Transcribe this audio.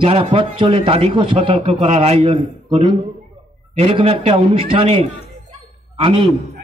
যারা পথ চলে তাদেরকেও সতর্ক করার আয়োজন করুন। এরকম একটা অনুষ্ঠানে আমি।